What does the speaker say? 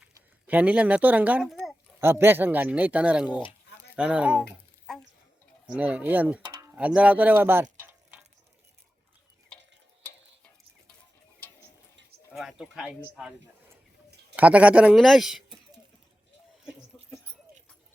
ફેનીલે નતો રંગાનો, અભ્યાસ રંગાનો નહીં, તને રંગવો, તને રંગવો. અને એ અંદર આવતો રે બહાર. હવે આ તો ખાઈ ખાવી. ખાતા ખાતા રંગી નાખ.